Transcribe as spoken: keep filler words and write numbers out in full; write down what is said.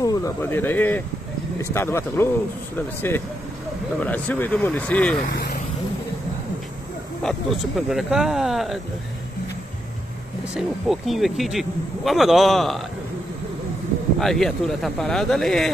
Na bandeira aí, estado do Mato Grosso, deve ser do Brasil e do município. Matu Supermercado. Esse aí um pouquinho aqui de Comodoro. A viatura tá parada ali.